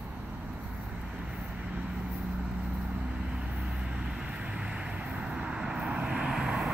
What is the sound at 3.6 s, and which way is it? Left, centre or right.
Vehicle, centre.